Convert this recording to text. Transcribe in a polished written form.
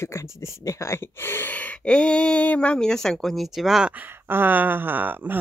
いう感じですね。はい。まあ皆さんこんにちは。まあ。